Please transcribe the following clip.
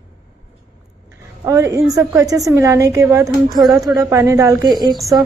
और इन सबको अच्छे से मिलाने के बाद हम थोड़ा थोड़ा पानी डाल के एक सॉफ्ट।